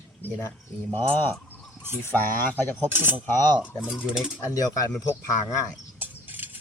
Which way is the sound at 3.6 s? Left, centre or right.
Centre.